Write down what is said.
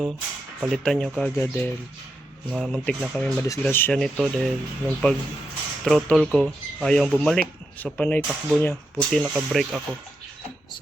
Palitan nyo kagad dahil muntik na kami madisgrasya nito dahil nung pag throttle ko ayaw bumalik. So panay takbo niya, puti naka-brake ako.